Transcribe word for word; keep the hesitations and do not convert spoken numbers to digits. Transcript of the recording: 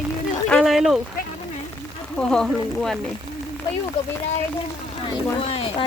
อะไรลูก โอ้โหลุงอ้วนนี่ ไปอยู่กับไม่ได้ด้วย ลุงอ้วน ไป